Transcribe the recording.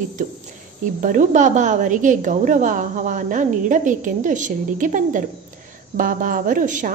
ಇಬ್ಬರೂ ಬಾಬಾ ಅವರಿಗೆ ಗೌರವ ಆಹ್ವಾನ ನೀಡಬೇಕೆಂದು ಶಿರಡಿಗೆ ಬಂದರು. ಬಾಬಾ ಅವರು.